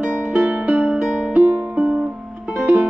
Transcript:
(no speech)